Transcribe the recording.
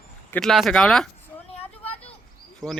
કેટલા હશે કાવલા? 100ની આજુબાજુ. 100ની.